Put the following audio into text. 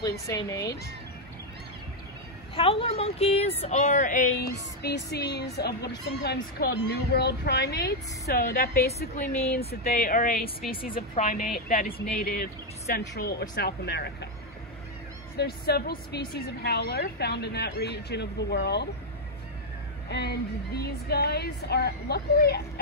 The same age. Howler monkeys are a species of what are sometimes called New World primates. So that basically means that they are a species of primate that is native to Central or South America. So there's several species of howler found in that region of the world. And these guys are luckily